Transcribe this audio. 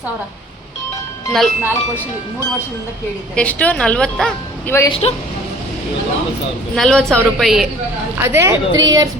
ಸಾವಿರ. 4 ವರ್ಷ, 3 ವರ್ಷದಿಂದ ಕೇಳಿದ್ದೆ. ಎಷ್ಟು? 40? ಇವಾಗ ಎಷ್ಟು? 40,000 ರೂಪಾಯಿ. ಅದೇ 3 ಇಯರ್ಸ್.